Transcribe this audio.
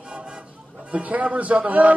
The cameras on the right.